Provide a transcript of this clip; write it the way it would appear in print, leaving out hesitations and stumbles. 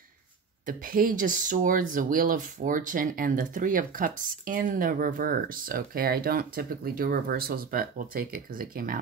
The Page of Swords, the Wheel of Fortune, and the Three of Cups in the reverse. Okay, I don't typically do reversals, but we'll take it because it came out.